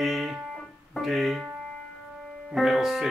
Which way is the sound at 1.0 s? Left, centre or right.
Centre.